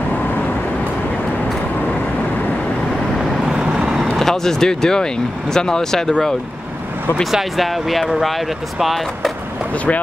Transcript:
What the hell's this dude doing? He's on the other side of the road. But besides that, we have arrived at the spot. This rail.